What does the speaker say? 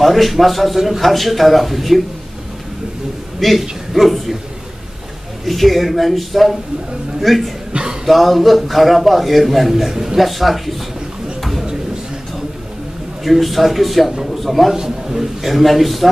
Barış masasının karşı tarafı kim? Bir, Rusya. İki, Ermenistan. Üç, Dağlık Karabağ Ermenileri ve Sarkisyan. Çünkü Sarkisyan da o zaman Ermenistan.